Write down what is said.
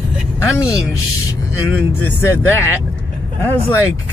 I mean, and then just said that. I was like,